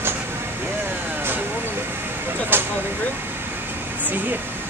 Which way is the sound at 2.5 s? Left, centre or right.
Right.